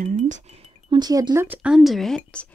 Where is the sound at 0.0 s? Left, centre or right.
Right.